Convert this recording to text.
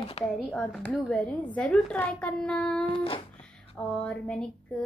Berry और blueberry ज़रूर try करना। और मैंने एक